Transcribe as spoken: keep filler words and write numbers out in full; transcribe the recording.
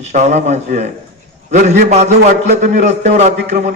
शाळा माझी आहे. जर हे माझं वाटलं तर मी रस्त्यावर अतिक्रमण.